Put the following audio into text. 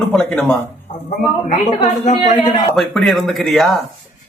பொழைக்கணுமா? நம்ம பொண்ணு தான் பழைக்கணும். அப்ப இப்படி இருந்துக்கிறியா?